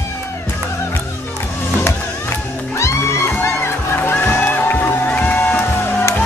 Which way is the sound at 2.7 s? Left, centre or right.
Left.